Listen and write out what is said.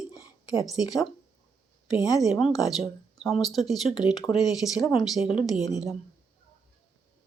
Capsicum, পেঁয়াজ এবং গাজর সমস্ত কিছু গ্রেট করে রেখেছিলাম, আমি সেগুলো দিয়ে নিলাম।